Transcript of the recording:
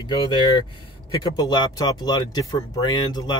Go there, pick up a laptop, a lot of different brand